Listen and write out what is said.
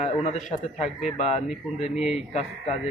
ওনাদের সাথে থাকবে বা নিপুণরে নিয়ে এই কাজে।